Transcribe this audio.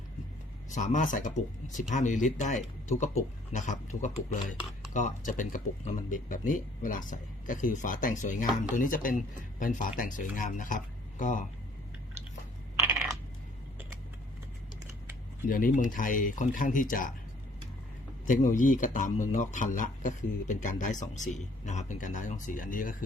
สามารถใส่กระปุก 15 มิลลิลิตรได้ทุกกระปุกนะครับ ทุกกระปุกเลย ก็จะเป็นกระปุกน้ำมันเบรกแบบนี้เวลาใส่ก็คือฝาแต่งสวยงาม ตัวนี้จะเป็นฝาแต่งสวยงามนะครับ ก็ เดี๋ยวนี้เมืองไทยค่อนข้างที่จะ เทคโนโลยีก็ตามเมืองนอกทันละ ก็คือเป็นการได้สองสีนะครับ เป็นการได้สองสี อันนี้ก็คือ